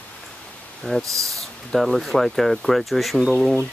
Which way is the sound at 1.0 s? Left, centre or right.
Right.